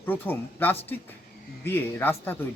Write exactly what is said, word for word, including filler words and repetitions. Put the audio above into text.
প্রথম প্লাস্টিক দিয়ে রাস্তা তৈরি।